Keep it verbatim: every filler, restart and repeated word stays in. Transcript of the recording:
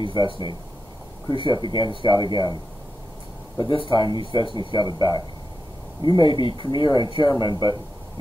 Neizvestny. Khrushchev began to shout again. But this time Neizvestny shouted back, "You may be premier and chairman, but